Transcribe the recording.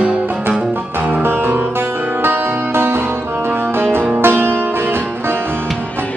(no speech)